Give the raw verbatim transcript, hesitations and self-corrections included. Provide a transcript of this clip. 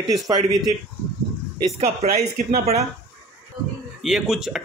Satisfied with it. इसका price कितना पड़ा? ये कुछ।